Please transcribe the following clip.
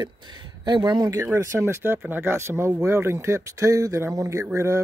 Anyway, I'm going to get rid of some of this stuff, and I got some old welding tips too that I'm going to get rid of.